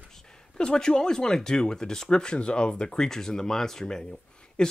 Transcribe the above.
Because what you always want to do with the descriptions of the creatures in the Monster Manual is